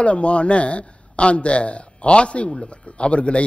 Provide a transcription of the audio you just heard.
ஏராளமான அந்த ஆசை உள்ளவர்கள். அவர்களை.